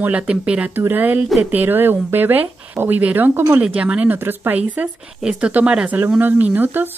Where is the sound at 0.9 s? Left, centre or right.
Right.